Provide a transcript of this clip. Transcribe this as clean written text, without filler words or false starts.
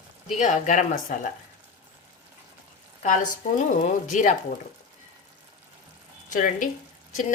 కొద్దిగా గరం మసాలా, కాలు స్పూను జీరా పౌడరు. చూడండి, చిన్న.